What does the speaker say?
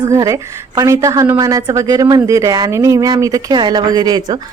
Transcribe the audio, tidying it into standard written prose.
घर आहे, पण इथं हनुमानाचं वगैरे मंदिर आहे आणि नेहमी आम्ही इथं खेळायला वगैरे यायचो.